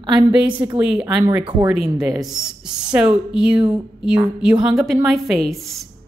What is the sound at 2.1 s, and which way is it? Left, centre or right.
A woman's voice, centre.